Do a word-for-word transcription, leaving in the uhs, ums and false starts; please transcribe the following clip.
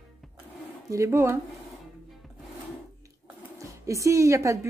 Il est beau, hein? Et s'il n'y a pas de